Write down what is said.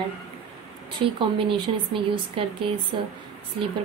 3 combination इसमें use करके इस स्लीपर।